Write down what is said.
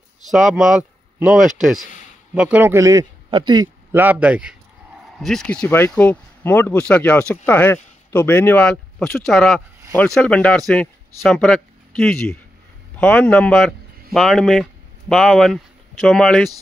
साफ माल, no wastage, बकरों के लिए अति लाभदायक। जिस किसी भाई को मोट भूसा की आवश्यकता है तो बेनीवाल पशु चारा होलसेल भंडार से संपर्क कीजिए। Phone number 925244।